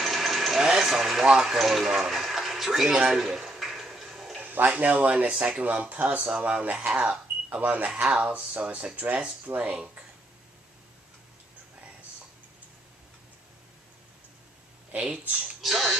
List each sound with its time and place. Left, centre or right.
0.0 s engine: centre
3.1 s tick-tock: centre
4.4 s speech: right
6.9 s speech: centre
7.5 s speech: right
14.9 s speech: right
15.6 s speech: centre